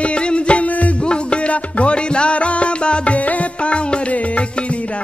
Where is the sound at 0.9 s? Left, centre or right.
Left.